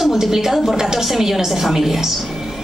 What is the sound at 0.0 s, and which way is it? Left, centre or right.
A woman's voice, centre.